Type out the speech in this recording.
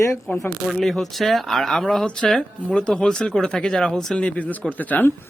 Confirm করলেই হচ্ছে। আর আমরা হচ্ছে মূলত হোলসেল করে থাকি, যারা হোলসেল নিয়ে বিজনেস করতে চান।